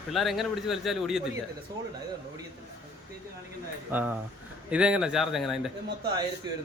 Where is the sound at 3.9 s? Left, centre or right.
Centre.